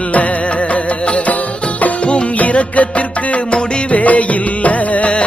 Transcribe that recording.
உம் இரக்கத்திற்கு முடிவே இல்ல.